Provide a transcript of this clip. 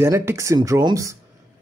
Genetic syndromes.